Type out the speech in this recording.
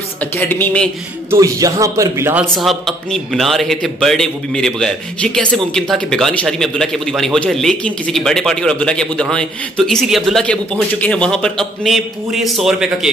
Academy में। तो यहाँ पर बिलाल साहब अपनी बना रहे थे बर्थडे, वो भी मेरे बगैर। ये कैसे मुमकिन था कि बेगानी शादी में अब्दुल्ला के अबू दीवानी हो जाए, लेकिन किसी की बर्थडे पार्टी और अब्दुल्ला के अबू वहाँ है, तो इसीलिए अब्दुल्ला के अबू पहुंच चुके हैं वहां पर अपने पूरे 100 रुपए का केक।